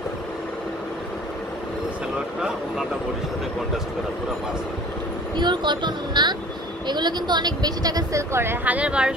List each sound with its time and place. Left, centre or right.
5.3 s a woman's voice: right
8.2 s a woman's voice: right
8.6 s speech: centre